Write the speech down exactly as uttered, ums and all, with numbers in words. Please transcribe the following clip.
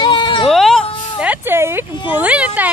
Oh, that tell you, it can pull anything.